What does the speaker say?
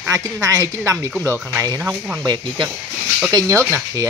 A92 hay 95 gì cũng được, thằng này thì nó không có phân biệt gì chứ. Có cái nhớt nè thì.